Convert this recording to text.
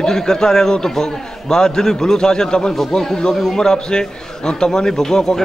મજૂરી કરતા રહેજો તો બહારનું ભલું થશે. તમને ભગવાન ખૂબ લાંબી ઉંમર આપશે અને તમને ભગવાન.